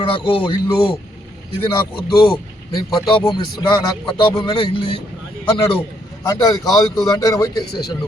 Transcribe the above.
నాకు ఇల్లు ఇది నాకు వద్దు, నేను పట్టా భూమి ఇస్తున్నా, నాకు పట్టా భూమిలోనే ఇల్లు అన్నాడు. అంటే అది కాదు అంటే ఆయన పోయి కేసు వేసాడు.